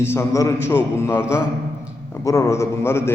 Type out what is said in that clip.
İnsanların çoğu bunlarda, buralarda bunları.